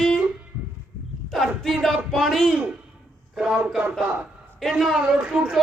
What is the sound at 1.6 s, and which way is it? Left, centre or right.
Speech, centre.